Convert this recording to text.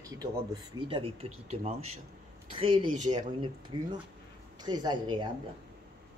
Petite robe fluide avec petite manche, très légère, une plume très agréable.